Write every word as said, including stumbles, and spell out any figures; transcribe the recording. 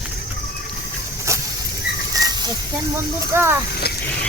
দেখছেন বন্ধুরা।